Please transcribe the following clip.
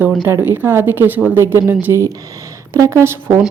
ఉంటాడు. ఇక ఆదికేశవుల దగ్గర నుంచి ప్రకాష్ ఫోన్